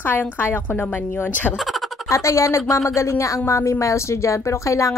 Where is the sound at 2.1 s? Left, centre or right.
Left.